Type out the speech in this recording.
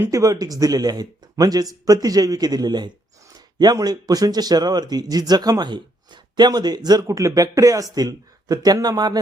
Antibiotics दिलेले आहेत, म्हणजेच प्रतिजैविके दिलेले आहेत. यामुळे पशूंच्या शरीरावरती जी जखम आहे त्यामध्ये जर कुठले बॅक्टेरिया असतील तर त्यांना मारण्यास.